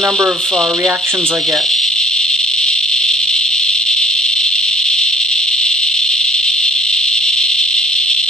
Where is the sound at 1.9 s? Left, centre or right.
Centre.